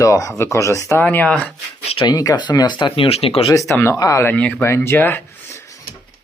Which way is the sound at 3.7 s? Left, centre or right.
Left.